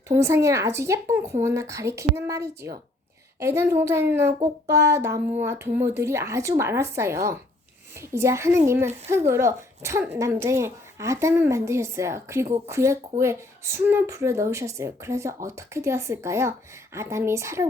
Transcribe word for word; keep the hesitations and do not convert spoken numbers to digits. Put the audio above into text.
동산이란 아주 예쁜 공원을 가리키는 말이지요. 에덴 동산에는 꽃과 나무와 동물들이 아주 많았어요. 이제 하느님은 흙으로 첫 남자인 아담을 만드셨어요. 그리고 그의 코에 숨을 불어 넣으셨어요. 그래서 어떻게 되었을까요? 아담이 살아.